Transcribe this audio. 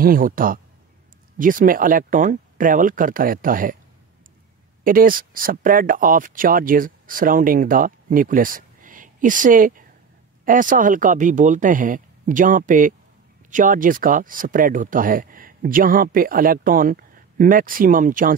नहीं होता जिसमें इलेक्ट्रॉन ट्रेवल करता रहता है। It is spread of charges surrounding the nucleus. इससे ऐसा हल्का भी बोलते हैं जहाँ पे चार्जेस का स्प्रेड होता है, जहाँ पे electron maximum chance.